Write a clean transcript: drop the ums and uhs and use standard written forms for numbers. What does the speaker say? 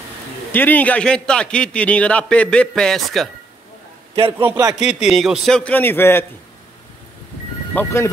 Tiringa, a gente tá aqui, Tiringa, na PB Pesca. Quero comprar aqui, Tiringa, o seu canivete. Mas o canivete.